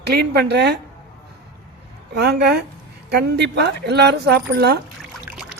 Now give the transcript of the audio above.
Clean பண்ணுறேன். வாங்க, கண்டிப்பாக எல்லோரும் சாப்பிட்லாம்.